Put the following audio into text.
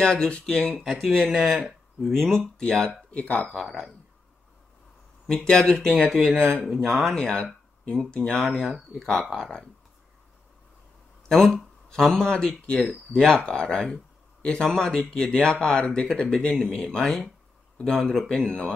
දෘෂ්ටියෙන් ඇතිවෙන විමුක්තියත් එකාකාරයි. මිත්‍යා දෘෂ්ටියෙන් ඇතිවෙන ඥානයත් විමුක්ති ඥානයත් එකාකාරයි. නමුත් සම්මා දිට්ඨිය දෙයාකාරයි. ඒ සම්මා දිට්ඨිය දෙයාකාර දෙකට බෙදෙන්නේ මෙහෙමයි. බුදුහාමුදුරුවෝ පෙන්නනවා.